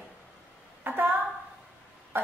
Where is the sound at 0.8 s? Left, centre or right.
Right.